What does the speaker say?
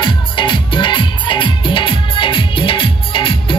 (no speech)